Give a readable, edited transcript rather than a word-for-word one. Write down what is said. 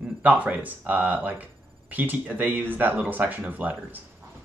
Not phrase, like PT, they use that little section of letters.